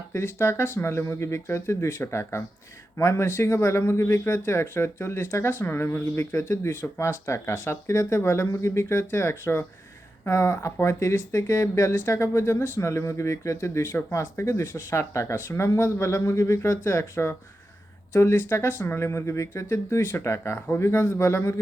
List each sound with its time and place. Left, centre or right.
0.1 s speech: left